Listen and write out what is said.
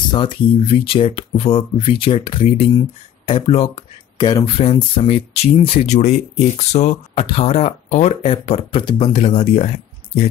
साथ ही WeChat Work, WeChat Reading, AppLock, Carrom Friends समेत चीन से जुड़े 118 और ऐप पर प्रतिबंध लगा दिया है। यह